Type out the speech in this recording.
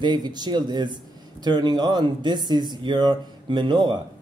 David shield is turning on, this is your menorah.